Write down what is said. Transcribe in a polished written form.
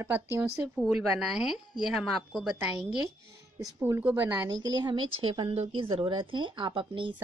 पत्तियों से फूल बना है, ये हम आपको बताएंगे। इस फूल को बनाने के लिए हमें 6 फंदों की ज़रूरत है। आप अपने हिसाब।